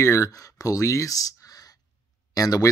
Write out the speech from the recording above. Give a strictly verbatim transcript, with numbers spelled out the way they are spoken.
Here, police, and the way